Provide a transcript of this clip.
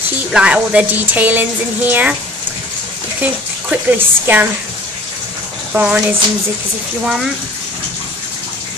Cute, like all the detailings in here. You can quickly scan Barney's and Zickers if you want.